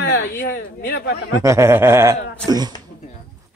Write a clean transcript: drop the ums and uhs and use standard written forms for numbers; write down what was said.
Allí, mira, pues.